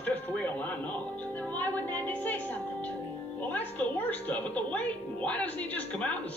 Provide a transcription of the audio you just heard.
Fifth wheel, I know it. Then why wouldn't Andy say something to you? Well, that's the worst of it, the waiting. Why doesn't he just come out and